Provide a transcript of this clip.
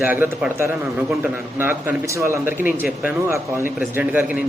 జాగ్రత్త పడతారని అనుకుంటున్నాను. నాకు కనిపించిన వాళ్ళందరికీ నేను చెప్పాను, ఆ కాలనీ ప్రెసిడెంట్ గారికి నేను.